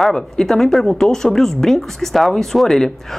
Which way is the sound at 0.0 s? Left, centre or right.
Centre.